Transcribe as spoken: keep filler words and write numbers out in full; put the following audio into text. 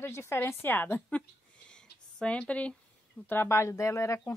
Diferenciada. Sempre o trabalho dela era com